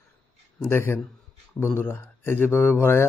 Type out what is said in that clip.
দেখেন বন্ধুরা, এই যেভাবে ভরাইয়া।